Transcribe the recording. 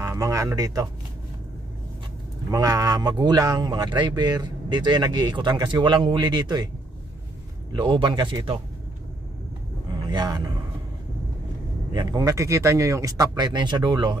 Mga ano dito, mga magulang, mga driver, dito yan nag-iikutan kasi walang huli dito eh. Looban kasi ito. Yan, oh. Yan, kung nakikita nyo yung stoplight na yun sa dulo,